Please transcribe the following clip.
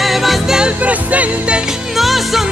Del presente no son.